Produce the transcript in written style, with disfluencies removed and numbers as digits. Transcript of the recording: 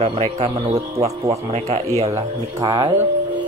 Mereka menurut puak-puak mereka ialah Mikael,